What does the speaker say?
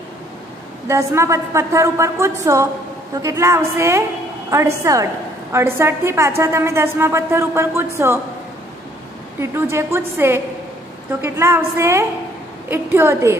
10મા પથ્થર ઉપર કૂદશો તો કેટલા આવશે? 68. 68થી પાછા તમે 10મા પથ્થર ઉપર કૂદશો, ટીટુ જે કૂદશે તો કેટલા આવશે? 78.